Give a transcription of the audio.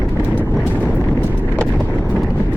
(no speech)